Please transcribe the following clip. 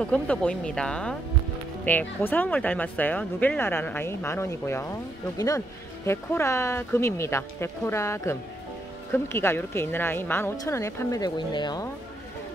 금도 보입니다. 네, 고상을 닮았어요. 누벨라라는 아이 10,000원이고요. 여기는 데코라 금입니다. 데코라 금. 금기가 이렇게 있는 아이 15,000원에 판매되고 있네요.